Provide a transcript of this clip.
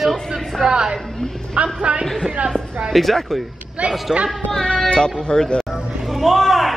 Still subscribe. I'm crying because you're not subscribed. Exactly. Gosh darn it. Topple heard that. Come on!